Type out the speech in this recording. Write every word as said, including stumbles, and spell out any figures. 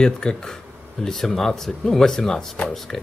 Лет как, или семнадцать, ну восемнадцать, можно сказать.